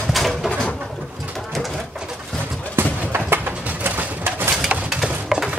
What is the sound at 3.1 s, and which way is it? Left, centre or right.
Bird, right.